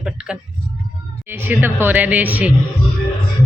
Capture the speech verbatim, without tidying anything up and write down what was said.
पटकन. देशी तर पोऱ्या देशी.